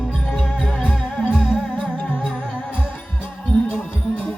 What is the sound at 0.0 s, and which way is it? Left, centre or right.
Music, left.